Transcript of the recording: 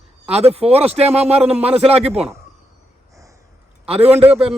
അത് ഫോറസ്റ്റ് ഏമാന്മാരൊന്ന് മനസ്സിലാക്കി പോകണം. അതുകൊണ്ട്.